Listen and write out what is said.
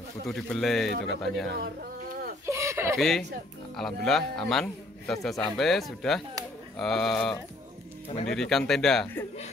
Butuh dibelai itu katanya. Tapi alhamdulillah aman, kita sudah sampai, sudah mendirikan tenda.